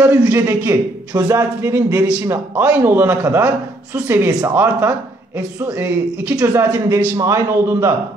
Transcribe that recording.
Yarı hücredeki çözeltilerin derişimi aynı olana kadar su seviyesi artar. İki çözeltinin derişimi aynı olduğunda